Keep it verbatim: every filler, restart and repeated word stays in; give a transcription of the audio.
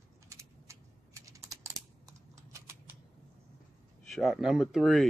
Shot number three.